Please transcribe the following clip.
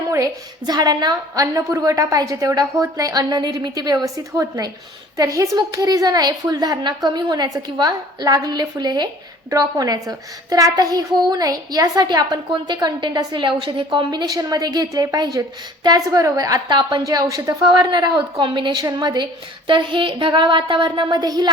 मुळे झाडांना अन्न पुरवठा पाहिजे तेवढा होत नाही, अन्न निर्मिती व्यवस्थित होत नाही. तर हेच मुख्य रिझन आहे फुलधारणा कमी होण्याचं किंवा लागलेले फुले हे ड्रॉप होण्याचं. तर आता हे होऊ नये यासाठी आपण कोणते कंटेंट असलेले औषध हे कॉम्बिनेशनमध्ये घेतले पाहिजेत. त्याचबरोबर आता आपण जे औषधं फवारणार आहोत कॉम्बिनेशनमध्ये, तर हे ढगाळ वातावरणामध्येही.